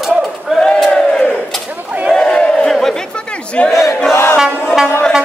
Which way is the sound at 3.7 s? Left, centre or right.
Left.